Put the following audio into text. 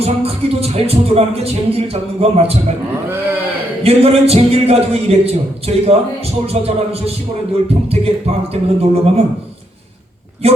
크기도 잘 조절하는 게 쟁기를 잡는 것과 마찬가지입니다. 옛날엔 쟁기를 가지고 일했죠. 저희가 서울서 자라면서 시골에 늘 평택에 방학 때마다 놀러 가면.